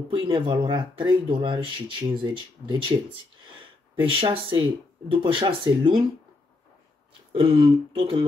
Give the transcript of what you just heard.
Pâine valora 3 dolari și 50 de cenți. După 6 luni, tot în